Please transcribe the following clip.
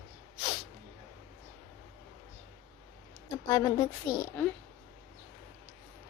ต่อไปบันทึกเสียง